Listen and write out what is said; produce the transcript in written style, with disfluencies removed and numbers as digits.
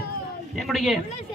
எங்களுடைய.